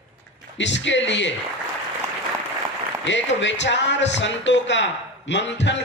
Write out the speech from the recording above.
इसके लिए एक विचार संतों का मंथन।